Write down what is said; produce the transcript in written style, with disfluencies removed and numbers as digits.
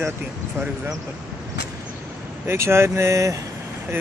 जाती हैं। For example, एक शायर ने।